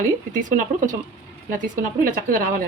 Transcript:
ఇది తీసుకున్నప్పుడు కొంచెం ఇలా తీసుకున్నప్పుడు ఇలా చక్కగా రావాలి.